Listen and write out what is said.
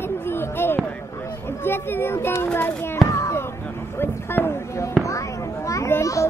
In the air. It's just a little tiny rock on a stick with colors in it. And then go.